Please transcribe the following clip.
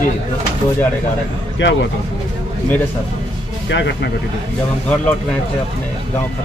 जी, 2011 में। क्या हुआ था? मेरे साथ। क्या घटना घटी थी? जब हम घर लौट रहे थे अपने गांव।